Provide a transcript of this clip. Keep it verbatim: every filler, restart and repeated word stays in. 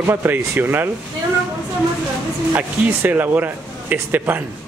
Forma tradicional, aquí se elabora este pan.